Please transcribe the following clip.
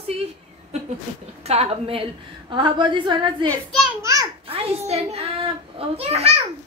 See? Camel. Oh, how about this one? What's this? Stand up. Ah, stand up. Okay.